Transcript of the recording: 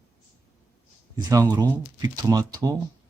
이상으로 빅토마토